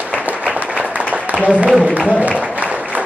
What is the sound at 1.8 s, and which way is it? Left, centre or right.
Music, right.